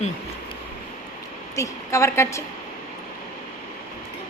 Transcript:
తీ, cover cut చేయి.